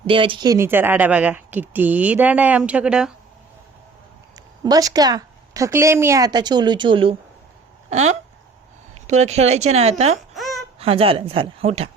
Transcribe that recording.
देवाची खेणीचा राडा बघा, किती राडा आहे आमच्याकडं. बस का, थकले मी आता चोलू चोलू. आ, तुला खेळायचे ना आता? हां, झालं झालं, उठा.